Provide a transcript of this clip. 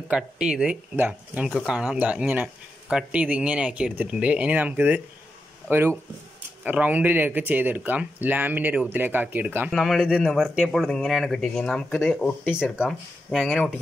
Cut ചെയ്ത് ഇതാ നമുക്ക് കാണാം, ഇതാ ഇങ്ങനെ കട്ട് ചെയ്ത് ഇങ്ങനെ ആക്കി എടുത്തിട്ടുണ്ട്. ഇനി നമുക്കിത് ഒരു റൗണ്ടിലേക്ക് ചെയ്തെടുക്കാം, ലാമ്പിന്റെ രൂപത്തിലേക്ക് ആക്കിയെടുക്കാം. നമ്മളിത് നിവർത്തിയപ്പോൾ ഇതിങ്ങനെയാണ് കിട്ടിയിരിക്കുന്നത്. നമുക്കിത് ഒട്ടിച്ചെടുക്കാം. ഞാൻ എങ്ങനെ ഒട്ടിക്കാം?